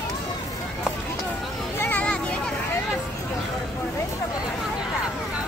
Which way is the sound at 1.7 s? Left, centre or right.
Left.